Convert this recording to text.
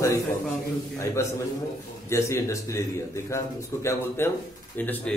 सारी फर्म्स। आई बात समझ में? जैसे इंडस्ट्रियल एरिया देखा, उसको क्या बोलते हैं हम? इंडस्ट्रियल।